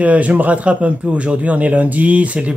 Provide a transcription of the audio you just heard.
Je me rattrape un peu aujourd'hui, on est lundi, c'est le début.